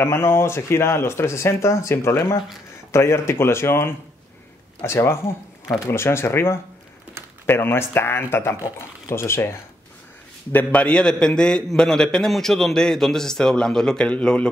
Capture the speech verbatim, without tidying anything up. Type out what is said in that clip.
La mano se gira a los trescientos sesenta sin problema. Trae articulación hacia abajo, articulación hacia arriba, pero no es tanta tampoco. Entonces, eh, de, varía, depende, bueno, depende mucho dónde, dónde se esté doblando, es lo que, lo, lo